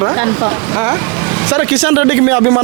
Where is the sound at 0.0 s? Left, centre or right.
Right.